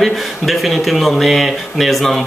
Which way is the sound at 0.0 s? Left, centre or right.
Centre.